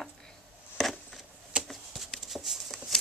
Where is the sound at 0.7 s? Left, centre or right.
Centre.